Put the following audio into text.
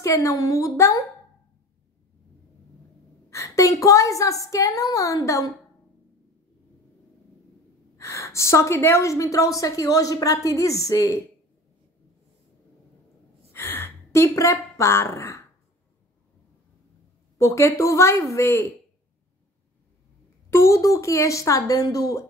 Que não mudam, tem coisas que não andam. Só que Deus me trouxe aqui hoje para te dizer: te prepara, porque tu vai ver tudo o que está dando.